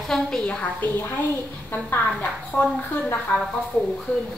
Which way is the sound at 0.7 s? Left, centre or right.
Left.